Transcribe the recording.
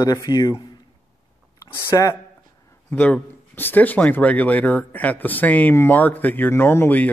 That if you set the stitch length regulator at the same mark that you're normally